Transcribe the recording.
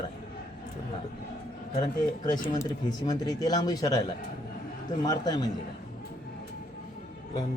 आहे. कारण ते कृषी मंत्री, फेशी मंत्री ते लांब विषय राहिला, तुम्ही मारताय म्हणजे काय? लहान.